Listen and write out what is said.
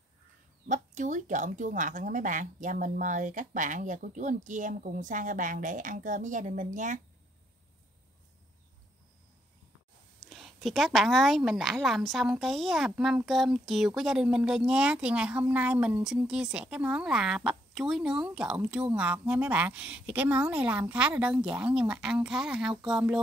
Bắp chuối trộn chua ngọt rồi nha mấy bạn. Và mình mời các bạn và cô chú anh chị em cùng sang ra bàn để ăn cơm với gia đình mình nha. Thì các bạn ơi, mình đã làm xong cái mâm cơm chiều của gia đình mình rồi nha. Thì ngày hôm nay mình xin chia sẻ cái món là bắp chuối nướng trộn chua ngọt nha mấy bạn. Thì cái món này làm khá là đơn giản nhưng mà ăn khá là hao cơm luôn.